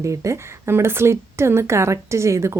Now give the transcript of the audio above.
വേണ്ടിയിട്ട് നമ്മുടെ സ്ലിറ്റ് ഒന്ന് കറക്റ്റ് ചെയ്ത്.